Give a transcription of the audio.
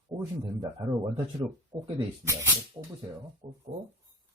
꼽으시면 됩니다. 바로 원터치로 꼽게 되어 있습니다. 꼽으세요. 꼽고.